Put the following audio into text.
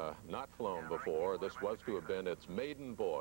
not flown before. This was to have been its maiden voyage.